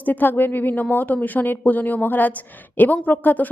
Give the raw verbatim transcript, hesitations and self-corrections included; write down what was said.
উপস্থিত থাকবেন বিভিন্ন মঠ ও মিশনের পূজনীয় মহারাজ এবং প্রখ্যাত।